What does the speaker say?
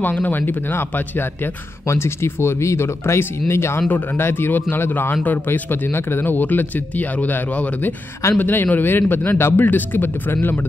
வாங்கின வண்டி பார்த்தீங்கன்னா அப்பாச்சி RTR 164V. இதோட ப்ரைஸ் இன்றைக்கி ஆன்ரோட் 2024 இதோட ஆன்ரோட் ப்ரைஸ் பார்த்தீங்கன்னா கிட்டத்தட்ட 1,60,000 ரூபா வருது. அண்ட் பார்த்தீங்கன்னா என்னோட வேரியன்ட் பார்த்தீங்கன்னா double disk, but ஃப்ரண்டில் மட்டும்.